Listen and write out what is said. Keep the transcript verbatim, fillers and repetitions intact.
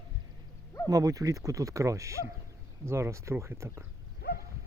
Мабуть, влітку тут краще. Зараз трохи так.